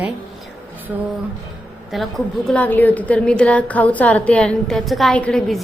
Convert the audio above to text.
So त्याला खूप भूक लागली होती, तर मी त्याला खाऊ चारते आणि त्याचं काय इकडे बिझी.